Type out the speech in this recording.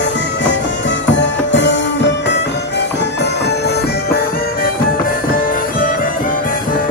(no speech)